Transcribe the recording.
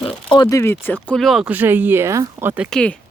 О, дивіться, кульок вже є. Отакий.